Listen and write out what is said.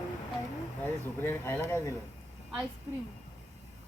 काय रे? काय सुप्रियाने खायला काय दिलं? Ice cream.